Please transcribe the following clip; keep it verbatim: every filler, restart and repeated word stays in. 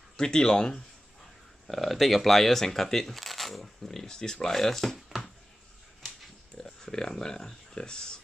Pretty long. Uh, take your pliers and cut it. So I'm gonna use these pliers. Yeah, so yeah, I'm gonna just.